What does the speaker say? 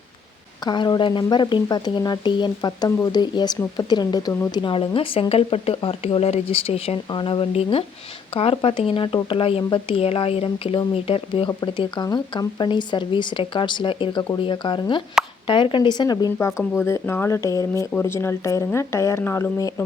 காரோட நம்பர் அப்படின்னு பார்த்தீங்கன்னா TN 19 S 3294ங்க. செங்கல்பட்டு ஆர்டிஓவில் registration ஆன வண்டிங்க. கார் பார்த்தீங்கன்னா டோட்டலாக 87,000 கிலோமீட்டர் உபயோகப்படுத்தியிருக்காங்க. கம்பெனி சர்வீஸ் ரெக்கார்ட்ஸில் இருக்கக்கூடிய காருங்க. டயர் கண்டிஷன் அப்படின்னு பார்க்கும்போது நாலு டயருமே ஒரிஜினல் டயருங்க. டயர் நாலுமே.